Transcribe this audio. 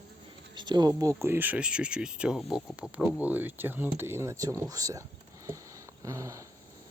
З цього боку і щось чуть-чуть з цього боку попробували відтягнути, і на цьому все.